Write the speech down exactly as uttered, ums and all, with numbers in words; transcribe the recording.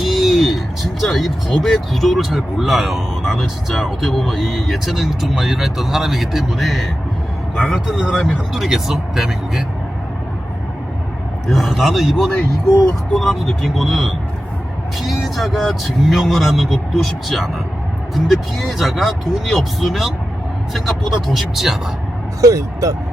이 진짜 이 법의 구조를 잘 몰라요. 나는 진짜 어떻게 보면 이 예체능 쪽만 일했던 사람이기 때문에 나 같은 사람이 한둘이겠어, 대한민국에? 야, 나는 이번에 이거 사건을 하면서 느낀 거는 피해자가 증명을 하는 것도 쉽지 않아. 근데 피해자가 돈이 없으면 생각보다 더 쉽지 않아. 일단.